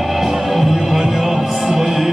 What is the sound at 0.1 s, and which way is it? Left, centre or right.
Music, centre.